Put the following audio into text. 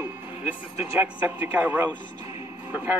This is the Jacksepticeye roast. Prepare.